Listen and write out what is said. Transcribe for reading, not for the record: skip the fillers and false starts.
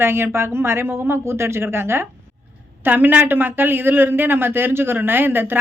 பார்க்கும் மறைமுகமாக கூத்தடிச்சுக்கிருக்காங்க. தமிழ்நாட்டு மக்கள் இதிலிருந்தே நம்ம தெரிஞ்சுக்கிறோன்னு இந்த.